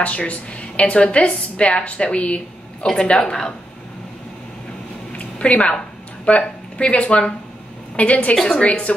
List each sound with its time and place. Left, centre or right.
0.0 s a woman's voice: left
3.3 s speech: centre
5.1 s a sound: left
6.2 s a woman's voice: left